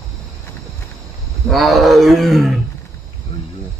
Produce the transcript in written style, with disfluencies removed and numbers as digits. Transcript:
(no speech)